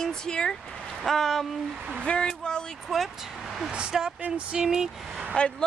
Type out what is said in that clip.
Here, very well equipped. Stop and see me. I'd love.